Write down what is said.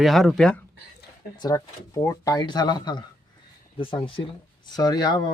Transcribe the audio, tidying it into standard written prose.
हा रुपया जरा पोट टाईट झाला होता, जर सांगशील. सॉरी हा.